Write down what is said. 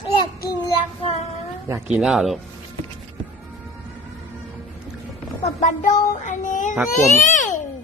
อยากกินแล้วค่ะ อยากกินแล้วเหรอลูก ป๊าป๊าดมอันนี้ พักกวม